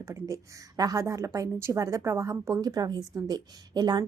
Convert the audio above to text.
ఏర్పడింది. రహదారులపై నుంచి వరద ప్రవాహం పొంగి ప్రవహిస్తుంది. ఎలాంటి